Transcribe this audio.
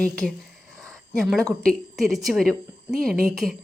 എണീക്ക്, ഞമ്മളെ കുട്ടി തിരിച്ചു വരും, നീ എണീക്ക്.